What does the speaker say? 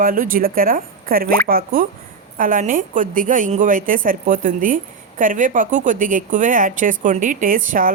జీలకర్ర, కరివేపాకు, అలానే కొద్దిగా ఇంగువ అయితే సరిపోతుంది. కరివేపాకు కొద్దిగా ఎక్కువే యాడ్ చేసుకోండి, టేస్ట్ చాలా.